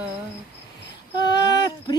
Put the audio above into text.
От.